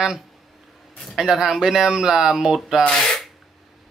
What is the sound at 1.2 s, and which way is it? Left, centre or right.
Speech, centre.